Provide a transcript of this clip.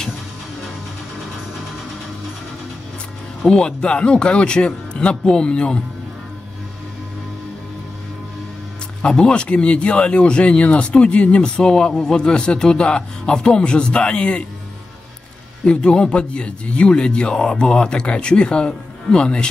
Вот, да, ну, короче, напомню. Обложки мне делали уже не на студии Немцова во Дворце труда, а в том же здании и в другом подъезде. Юля делала, была такая чувиха, ну, она и